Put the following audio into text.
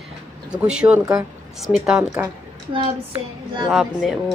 Сгущенка, сметанка. Лабне.